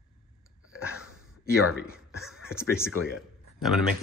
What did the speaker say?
ERV. That's basically it. Now I'm gonna make